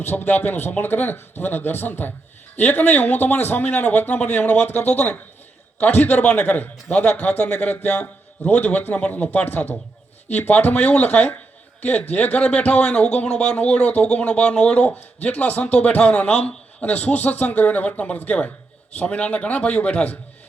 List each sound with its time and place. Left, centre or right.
0.0 s speech: left